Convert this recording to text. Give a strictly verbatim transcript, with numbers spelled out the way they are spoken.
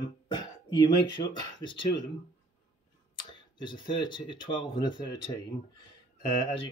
You make sure there's two of them. There's a thirteen, a twelve and a thirteen. Uh, as you